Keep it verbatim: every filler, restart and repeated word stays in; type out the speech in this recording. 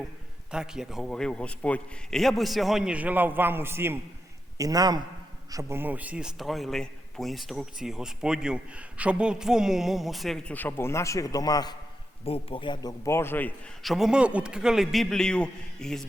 Так, як говорив Господь. І я би сьогодні желав вам усім і нам, щоб ми всі строїли по інструкції Господню, щоб у твоєму, моєму серцю, щоб у наших домах був порядок Божий, щоб ми відкрили Біблію і.